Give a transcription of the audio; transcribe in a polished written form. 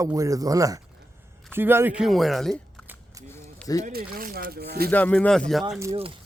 ဝယ်တယ်ဆိုဟုတ်လား။ရွှေပြားလေးခင်းဝယ်တာလေ။အဲ့ဒီတော့က ဒီတာမင်းသားစီက မျိုး။